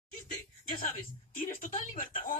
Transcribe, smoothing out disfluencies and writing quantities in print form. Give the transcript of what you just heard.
Chiste, ya sabes, tienes total libertad.